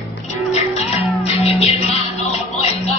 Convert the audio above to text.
Que mi hermano no está.